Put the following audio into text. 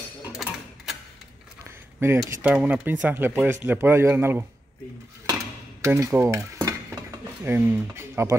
Mire, aquí está una pinza, le puede ayudar en algo. Técnico en aparatos.